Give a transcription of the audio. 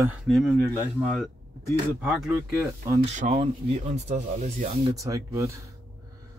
Nehmen wir gleich mal diese Parklücke und schauen, wie uns das alles hier angezeigt wird.